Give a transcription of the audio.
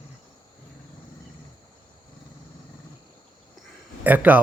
একটা।